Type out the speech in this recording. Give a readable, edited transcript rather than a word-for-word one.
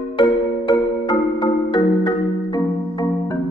(no speech)